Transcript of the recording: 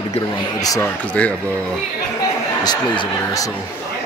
To get around the other side because they have displays over there. So.